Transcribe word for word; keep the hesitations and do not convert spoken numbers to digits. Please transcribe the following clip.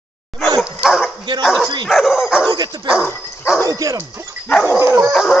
Come on, get on the tree. Go get the bear. Go get him. You go get him.